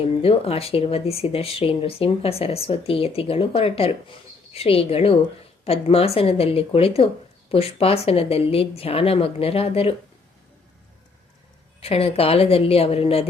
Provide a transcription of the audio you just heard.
ಎಂದು ಆಶೀರ್ವದಿಸಿದ ಶ್ರೀ ನೃಸಿಂಹ ಸರಸ್ವತಿ ಯತಿಗಳು ಹೊರಟರು. ಶ್ರೀಗಳು ಪದ್ಮಾಸನದಲ್ಲಿ ಕುಳಿತು ಪುಷ್ಪಾಸನದಲ್ಲಿ ಧ್ಯಾನಮಗ್ನರಾದರು. ಕ್ಷಣಕಾಲದಲ್ಲಿ ಅವರು ನದಿ.